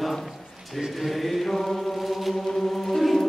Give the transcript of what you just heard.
Te Deo.